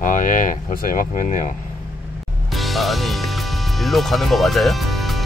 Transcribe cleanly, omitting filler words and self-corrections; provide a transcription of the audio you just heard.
아, 예, 벌써 이만큼 했네요. 아니, 일로 가는 거 맞아요?